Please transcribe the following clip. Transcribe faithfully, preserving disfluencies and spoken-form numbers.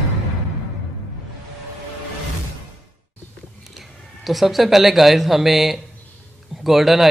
तो सबसे पहले गाइस हमें गोल्डन।